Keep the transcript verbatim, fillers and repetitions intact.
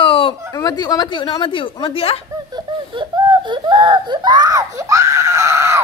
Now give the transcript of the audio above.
Mama tiup, mama tiup, nak mama tiup, mama tiup ah.